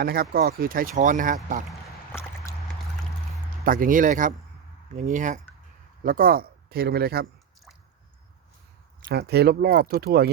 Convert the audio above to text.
นะครับ ก็คือใช้ช้อนนะฮะตัก อย่างนี้เลยครับ อย่างนี้ฮะ แล้วก็เทลงไปเลยครับ ฮะเทรอบๆทั่วๆอย่างนี้